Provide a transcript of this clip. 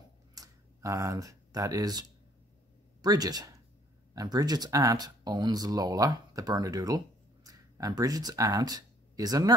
And that is Bridget. And Bridget's aunt owns Lola, the Bernedoodle. And Bridget's aunt is a